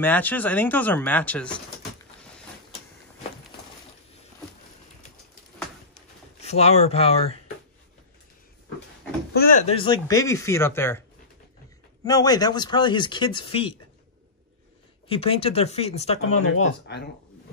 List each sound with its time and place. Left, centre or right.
0.0 s speech: centre
6.4 s speech: left
9.3 s speech: left; by 11.0 s centre
12.0 s speech: centre
15.0 s speech: left
16.9 s speech: left